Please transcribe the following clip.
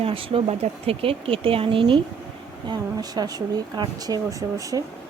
আসলো বাজার থেকে, কেটে আনিনি, আমার শাশুড়ি কাটছে বসে বসে।